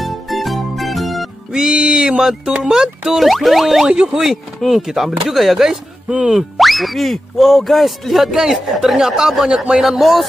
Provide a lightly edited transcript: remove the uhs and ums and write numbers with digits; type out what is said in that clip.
Wih, mantul mantul. Yuhui. Kita ambil juga ya guys. Wih, wow guys, lihat guys, ternyata banyak mainan monster.